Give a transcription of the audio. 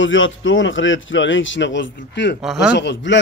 Qo'zi yotibdi, uni 47 kilo eng kichkina qo'zi turibdi-yu. O'sha qo'zi. Bular.